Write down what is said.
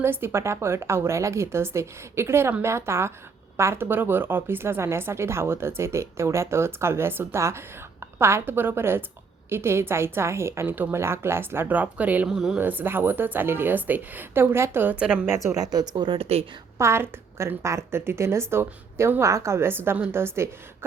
ती पटापट आवरायला घेत असते. इकडे रम्या आता पार्थबरोबर ऑफिसला जाण्यासाठी धावतच येते. तेवढ्यातच काव्यासुद्धा पार्थबरोबरच इथे जायचं आहे आणि तो मला क्लासला ड्रॉप करेल म्हणूनच धावतच आलेली असते. तेवढ्यातच रम्या जोरातच ओरडते, पार्थ, कारण पार्थ तर तिथे नसतो. तेव्हा काव्यासुद्धा म्हणत असते.